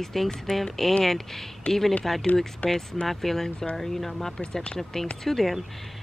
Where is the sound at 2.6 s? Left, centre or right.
Left.